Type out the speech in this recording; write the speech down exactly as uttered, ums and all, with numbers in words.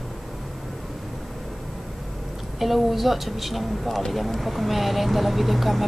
E lo uso, ci avviciniamo un po', vediamo un po' come rende la videocamera.